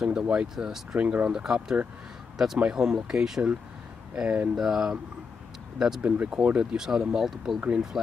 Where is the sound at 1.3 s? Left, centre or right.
Centre.